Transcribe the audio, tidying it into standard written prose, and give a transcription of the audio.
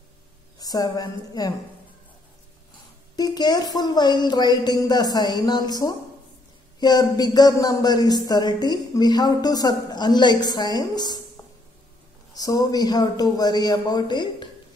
7m. Be careful while writing the sign also. Here bigger number is 30. We have to unlike signs. So we have to worry about it.